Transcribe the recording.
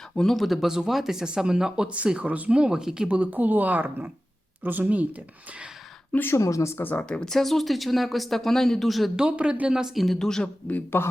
Воно буде базуватися саме на оцих розмовах, які були кулуарно. Розумієте? Ну, що можна сказати? Ця зустріч, вона якось так, вона і не дуже добра для нас, і не дуже погана.